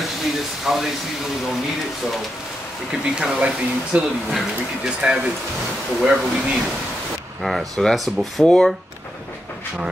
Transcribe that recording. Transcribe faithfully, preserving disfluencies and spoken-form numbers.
Eventually this holiday season we're gonna need it, so it could be kinda like the utility room. We could just have it for wherever we need it. All right, so that's a before. All right.